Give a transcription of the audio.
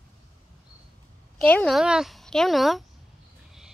Kéo nữa, kéo nữa.